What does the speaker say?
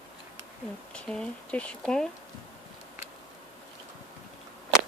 이렇게 해주시고.